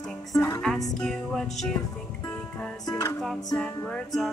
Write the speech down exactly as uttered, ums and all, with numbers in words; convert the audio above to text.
Stinks and ask you what you think, because your thoughts and words are.